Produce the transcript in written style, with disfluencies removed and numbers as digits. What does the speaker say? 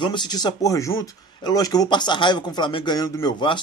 Vamos assistir essa porra junto. É lógico que eu vou passar raiva com o Flamengo ganhando do meu Vasco.